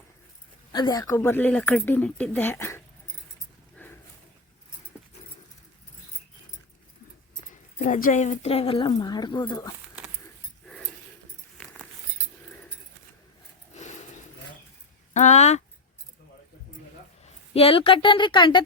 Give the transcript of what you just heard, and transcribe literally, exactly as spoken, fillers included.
ಅದು ಯಾಕೋ ಬರಲಿಲ್ಲ, ಕಡ್ಡಿ ನೆಟ್ಟಿದ್ದೆ. ರಜೆ ಇವತ್ರೆ ಇವೆಲ್ಲ ಮಾಡ್ಬೋದು. ಆ ಎಲ್ಲಿ ಕಟ್ಟನ್ರಿ ಕಂಟ?